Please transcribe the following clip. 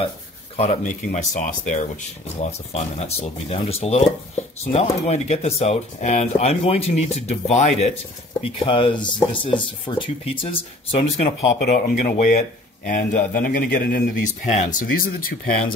Caught up making my sauce there, which is lots of fun, and that slowed me down just a little. So now I'm going to get this out, and I'm going to need to divide it because this is for two pizzas. So I'm just going to pop it out, I'm going to weigh it, and then I'm going to get it into these pans. So these are the two pans.